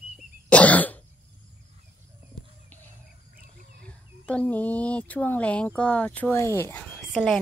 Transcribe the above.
ต้นนี้ช่วงแล้งก็ช่วยแสลน